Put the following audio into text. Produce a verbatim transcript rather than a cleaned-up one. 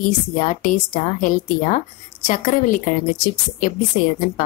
ஈஸியாக, டேஸ்ட்டாக, ஹெல்த்தியாக சக்கரவள்ளி கிழங்கு சிப்ஸ் எப்படி செய்யறதுன்னு.